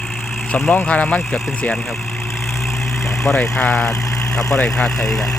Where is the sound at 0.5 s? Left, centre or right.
Left.